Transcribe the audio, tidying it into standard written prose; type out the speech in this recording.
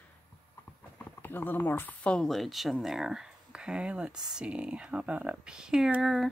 Get a little more foliage in there. Okay, let's see. How about up here?